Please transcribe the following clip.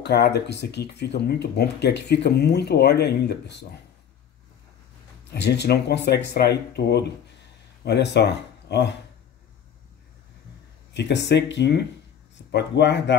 Cocada com isso aqui que fica muito bom, porque aqui fica muito óleo ainda, pessoal. A gente não consegue extrair todo. Olha só, ó. Fica sequinho. Você pode guardar.